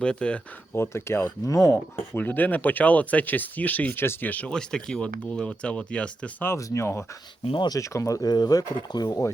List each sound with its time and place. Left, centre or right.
0.0 s speech: centre
0.7 s speech: left
1.5 s speech: left
1.7 s speech: left
4.0 s speech: left
4.3 s speech: left
4.5 s speech: centre
6.6 s speech: left